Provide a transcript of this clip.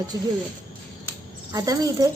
घेऊयात. आता मी इथे